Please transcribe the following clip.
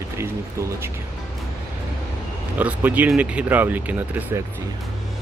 Різні втулочки. Розподільник гідравліки на три секції.